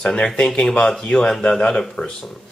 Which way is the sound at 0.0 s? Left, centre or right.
Centre.